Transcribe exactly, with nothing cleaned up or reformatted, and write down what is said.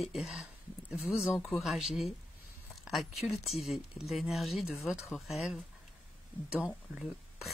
Vous encourager à cultiver l'énergie de votre rêve dans le